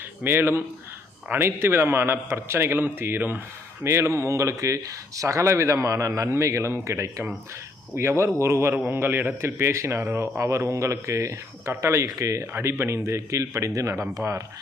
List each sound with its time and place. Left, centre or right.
0.3 s a man's voice: right
3.8 s a man's voice: right